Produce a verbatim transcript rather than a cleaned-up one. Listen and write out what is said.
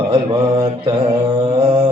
வார்த்தா.